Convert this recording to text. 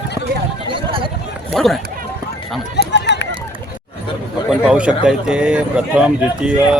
आपण पाहू शकता इथे प्रथम, द्वितीय.